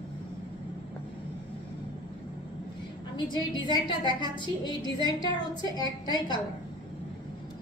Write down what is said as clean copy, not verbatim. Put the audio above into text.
আমি যে ডিজাইনটা দেখাচ্ছি এই ডিজাইনটার হচ্ছে একটাই কালার।